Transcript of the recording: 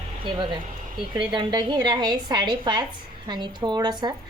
हे बघा, इकडे दंडघेर आहे 5.5 आणि थोडंसं.